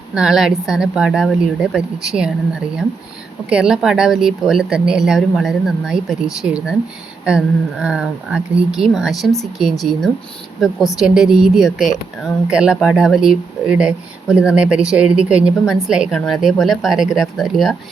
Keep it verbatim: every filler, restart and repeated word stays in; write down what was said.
നാളെ അടിസ്ഥാന പാഠാവലിയുടെ പരീക്ഷയാണെന്നറിയാം. കേരള പാഠാവലി പോലെ തന്നെ എല്ലാവരും വളരെ നന്നായി പരീക്ഷ എഴുതാൻ ആഗ്രഹിക്കുകയും ആശംസിക്കുകയും ചെയ്യുന്നു. ഇപ്പോൾ ക്വസ്റ്റ്യന്റെ രീതിയൊക്കെ കേരള പാഠാവലിയുടെ മൂല്യനിർണ്ണയ പരീക്ഷ എഴുതി കഴിഞ്ഞപ്പോൾ മനസ്സിലായി കാണും. അതേപോലെ പാരഗ്രാഫ് തരിക.